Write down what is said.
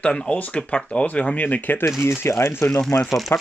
Dann ausgepackt aus. Wir haben hier eine Kette, die ist hier einzeln nochmal verpackt.